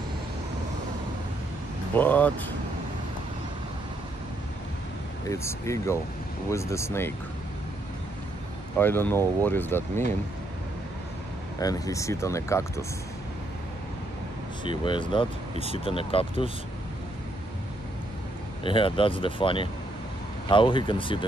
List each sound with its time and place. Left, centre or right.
2.0 s speech: centre
5.3 s speech: centre
8.7 s speech: centre
11.6 s speech: centre
14.9 s speech: centre
18.6 s speech: centre